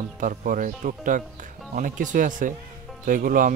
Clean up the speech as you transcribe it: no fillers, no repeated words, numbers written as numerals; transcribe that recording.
তারপরে টুকটাক অনেক কিছুই আছে। তো এগুলো আমি।